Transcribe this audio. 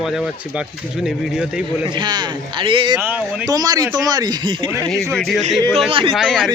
মজা পাচ্ছি, বাকি কিছু নেই। ভিডিওতেই বলেছি। হ্যাঁ, আরে তোমারই তোমারই আমি ভিডিওতেই বলেছি ভাই, আর।